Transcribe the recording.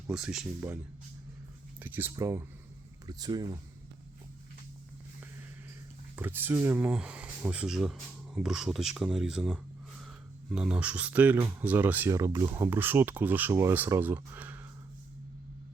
Класичній бані. Такі справи. Працюємо. Працюємо. Ось уже обрешоточка нарізана на нашу стелю. Зараз я роблю обрешотку, зашиваю сразу.